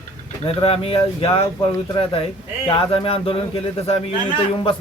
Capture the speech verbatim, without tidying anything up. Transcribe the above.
नाहीतर आम्ही या- या पवित्र्यात आहे की आज आम्ही आंदोलन केले तसं आम्ही येऊन इथं येऊन बसणार.